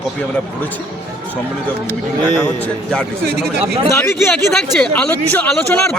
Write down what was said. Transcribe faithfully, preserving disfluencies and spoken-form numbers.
Copy আমরা পড়েছি, সম্মিলিত মিটিং ডাকা হচ্ছে, যা ডিসিশন হবে। দাবি কি একই থাকছে? আলোচ্য আলোচনার।